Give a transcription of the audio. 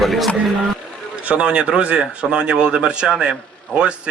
Шановні друзі, шановні володимирчани, гості.